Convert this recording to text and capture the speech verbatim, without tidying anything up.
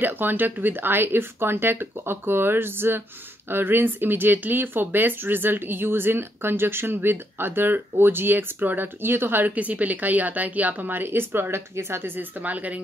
Contact with eye, if contact occurs rinse immediately. For best result use in conjunction with other O G X product. ये तो हर किसी पे लिखा ही आता है कि आप हमारे इस प्रोडक्ट के साथ इसे इस्तेमाल करेंगे।